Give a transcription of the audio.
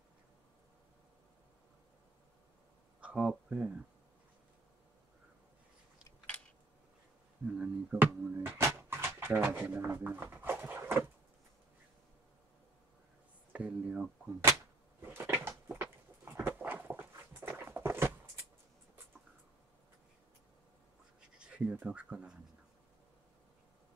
HP. Jälle nii kõva mul ei säädi läheb ja. Delli aku. Siia tahaks ka lähemale.